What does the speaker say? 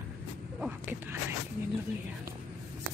Oh, kita naik ini dulu ya.